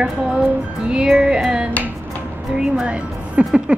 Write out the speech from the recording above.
A whole year and 3 months.